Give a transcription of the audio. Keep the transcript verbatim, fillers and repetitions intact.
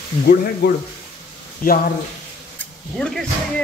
गुड़ है गुड़ यार, गुड़ कैसे नहीं है?